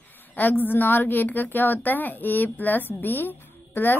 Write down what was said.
XNOR gate का क्या होता है, A plus B plus।